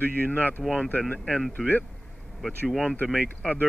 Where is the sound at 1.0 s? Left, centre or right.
Centre.